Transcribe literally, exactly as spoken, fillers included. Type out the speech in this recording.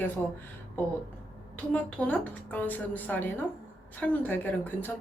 그래서 뭐 토마토나 닭가슴살이나 삶은 달걀은 괜찮.